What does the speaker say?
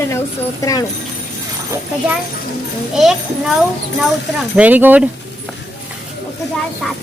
993. 1000 1993. Very good. 1007.